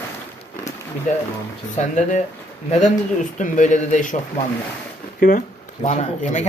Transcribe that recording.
Bir de sende de neden dedi üstün böyle dedi eşofmanla. Kime? Bana yemek.